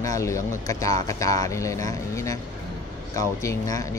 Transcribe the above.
หน้าเหลืองกระจากระจานี่เลยนะอย่างนี้นะ เก่าจริงนะ